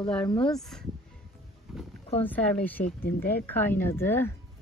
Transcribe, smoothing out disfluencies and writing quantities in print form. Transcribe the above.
Konserve şeklinde kaynadı.